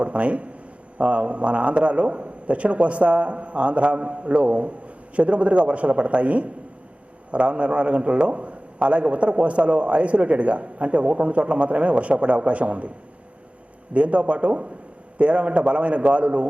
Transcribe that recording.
పడుతున్నాయి. మన ఆంధ్రాలో దక్షిణ కోస్తా ఆంధ్రాలో చెదురుమదురుగా వర్షాలు పడతాయి రానున్న 24 గంటల్లో. అలాగే ఉత్తర కోస్తాలో ఐసోలేటెడ్గా అంటే 1-2 చోట్ల మాత్రమే వర్షాలు పడే అవకాశం ఉంది. దీంతోపాటు తీరం వెంట బలమైన గాలులు,